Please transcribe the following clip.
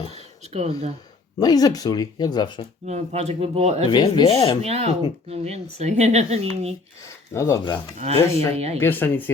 Szkoda. No i zepsuli, jak zawsze. No patrz, jakby było E, to Wiem, już byś wiem. śmiał. No więcej linii. No dobra. Aj, aj, aj. Pierwsze nic.